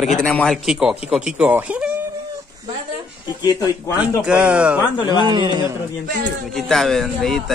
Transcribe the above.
Aquí tenemos al Kiko, Kiko, Kiko. Kikito, ¿y cuándo, pues? ¿Cuándo le vas a salir ese otro dientillo? Aquí está, Andreita.